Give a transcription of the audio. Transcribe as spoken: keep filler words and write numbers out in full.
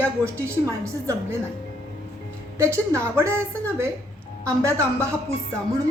या गोष्टीशी माझे जमले नाही. त्याची नावड आहे असं नव्हे, आंब्यात आंबा हापूसचा म्हणून.